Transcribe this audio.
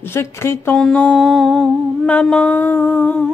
Je crie ton nom, maman.